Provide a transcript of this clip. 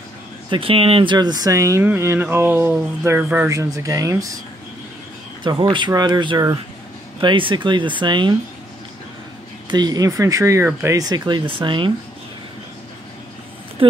The cannons are the same in all their versions of games. The horse riders are basically the same. The infantry are basically the same. The